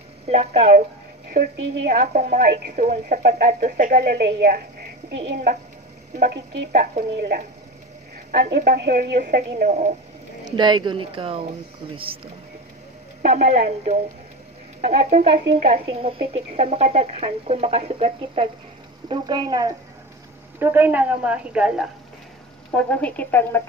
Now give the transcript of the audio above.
Lakaw, sultihi ang akong mga igsuon sa pag-adto sa Galilea, diin makikita ko nila. Ang Ebanghelyo sa Ginoo. Daygon ikaw, Kristo. Pamalandong. Ang atong kasing-kasing mopitik sa makadaghan kung makasugat kitag dugay na nga mga higala. Mabuhi kitag.